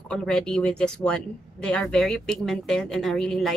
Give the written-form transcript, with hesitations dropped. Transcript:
Already with this one. They are very pigmented and I really like.